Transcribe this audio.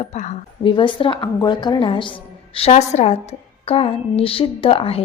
पहा. विवस्त्र आंघोळ करण्यास शास्त्रात का निषिद्ध आहे?